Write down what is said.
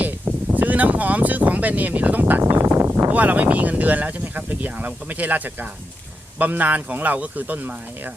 ซื้อน้ำหอมซื้อของแบรนด์เนมนี่เราต้องตัดก่อนเพราะว่าเราไม่มีเงินเดือนแล้วใช่ไหมครับอีกอย่างเราก็ไม่ใช่ราชการ บำนาญของเราก็คือต้นไม้